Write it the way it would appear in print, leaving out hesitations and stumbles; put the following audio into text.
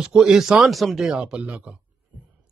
उसको एहसान समझें आप अल्लाह का।